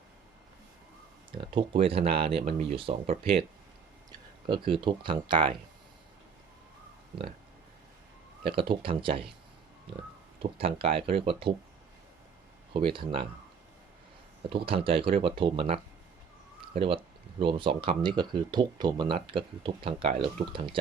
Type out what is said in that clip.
ทุกเวทนาเนี่ยมันมีอยู่สองประเภท ก็คือทุกทางกาย นะ และก็ทุกทางใจ นะทุกทางกายเขาเรียกว่าทุกขเวทนา ทุกทางใจเขาเรียกว่าโทมนัส เขาเรียกว่ารวมสองคำนี้ก็คือทุกโทมนัสก็คือทุกทางกายและทุกทางใจ